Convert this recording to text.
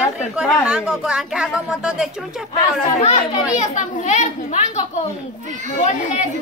Rico ese mango, aunque haga un montón de chunches, pero lo más quería esta mujer, mango con frijoles.